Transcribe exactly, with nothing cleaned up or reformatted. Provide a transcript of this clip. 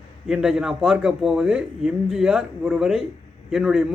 இன்றைக்கு நான் பார்க்க போவது எம்ஜிஆர் ஒருவரை என்னுடைய.